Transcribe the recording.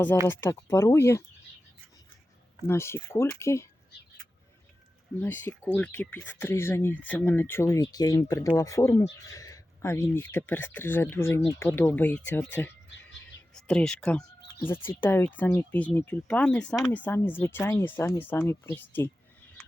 Зараз так парує наші кульки. Наші кульки підстрижені. Це в мене чоловік, я їм придала форму, а він їх тепер стриже, дуже йому подобається оце стрижка. Зацвітають самі пізні тюльпани, самі-самі звичайні, самі-самі прості.